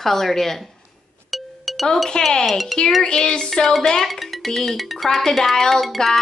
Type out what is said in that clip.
Colored in. Okay, here is Sobek, the crocodile god.